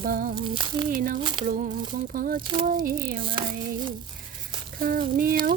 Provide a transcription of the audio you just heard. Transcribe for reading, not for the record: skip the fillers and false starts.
บองที่น้องปรุงคงพอช่วยไหว ข้าวเหนียว